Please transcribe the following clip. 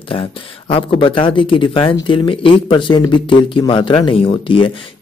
है। आपको बता दें कि रिफाइंड तेल में 1% भी तेल की मात्रा नहीं होती है।